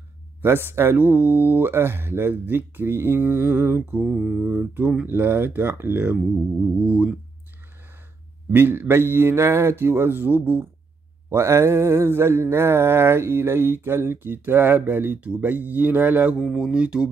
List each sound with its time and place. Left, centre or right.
0.4 s mantra: right
4.2 s speech: centre
4.6 s mantra: right
6.8 s speech: centre
8.5 s mantra: right
11.2 s mantra: right
16.3 s speech: centre